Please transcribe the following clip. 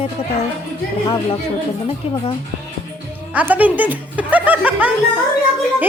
करत आहे. तर हा ब्लॉग शेवटपर्यंत नक्की बघा. आता भिंतीत.